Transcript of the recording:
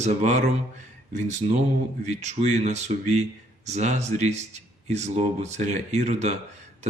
Незабаром він знову відчує на собі заздрість і злобу царя Ірода та